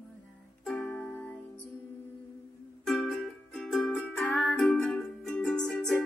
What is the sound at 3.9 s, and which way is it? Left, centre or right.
Music, left.